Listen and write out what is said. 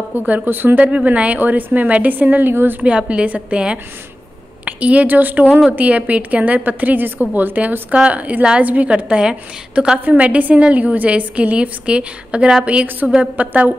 आपको घर को सुंदर भी बनाए और इसमें मेडिसिनल यूज़ भी आप ले सकते हैं। ये जो स्टोन होती है पेट के अंदर, पथरी जिसको बोलते हैं, उसका इलाज भी करता है। तो काफ़ी मेडिसिनल यूज है इसके लीव्स के। अगर आप एक सुबह पत्ता